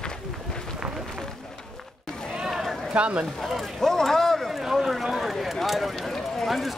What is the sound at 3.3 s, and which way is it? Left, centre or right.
Speech, centre.